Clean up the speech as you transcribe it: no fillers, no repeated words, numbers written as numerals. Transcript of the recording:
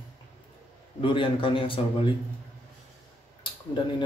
Durian kani asal Bali. Kemudian ini